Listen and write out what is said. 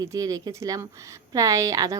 ভিজিয়ে রেখেছিলাম প্রায় আধা।